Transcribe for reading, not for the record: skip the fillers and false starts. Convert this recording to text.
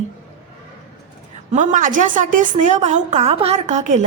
मग माझ्यासाठी स्नेहभाव का बाहेर का केला?